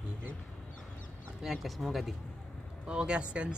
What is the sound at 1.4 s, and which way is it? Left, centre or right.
Speech, centre.